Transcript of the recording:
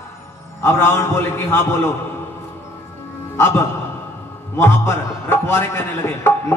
अब रावण बोले कि हाँ बोलो। अब वहां पर रखवारे कहने लगे।